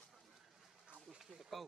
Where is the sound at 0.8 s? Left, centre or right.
Right.